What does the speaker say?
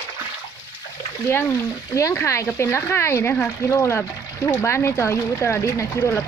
เลี้ยงขายก็เป็นราคาอยู่นะคะ กิโลละ อยู่บ้านแม่จอยอยู่อุตรดิตถ์นะ กิโลละ